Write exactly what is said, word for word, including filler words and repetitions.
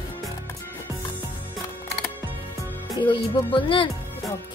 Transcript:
그리고 이 부분은 이렇게.